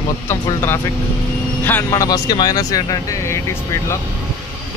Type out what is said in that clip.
మొత్తం full traffic. And మన బస్కి మైనస్ ఏంటంటే 80 స్పీడ్లో.